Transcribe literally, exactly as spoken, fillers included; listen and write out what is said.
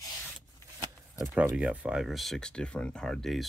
I've probably got five or six different Hard Days.